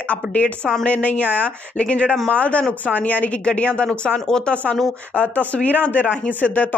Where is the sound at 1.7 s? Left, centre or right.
Left.